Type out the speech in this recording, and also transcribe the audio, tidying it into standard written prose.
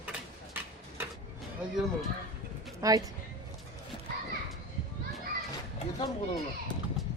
Hadi gidelim oğlum. Haydi. Yeter mi bu kadar oğlum?